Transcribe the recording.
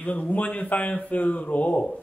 이건 Women in Science로.